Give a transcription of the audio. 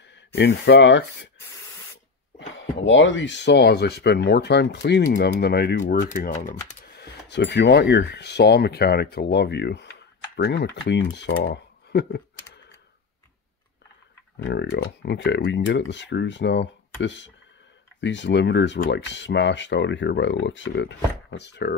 In fact, a lot of these saws, I spend more time cleaning them than I do working on them. So if you want your saw mechanic to love you, bring him a clean saw. There we go. Okay, we can get at the screws now. These limiters were like smashed out of here by the looks of it. That's terrible.